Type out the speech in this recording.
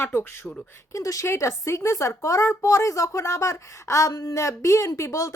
নাটক শুরু। কিন্তু সেইটা সিগনেচার করার পরে যখন আবার বিএনপি বলতে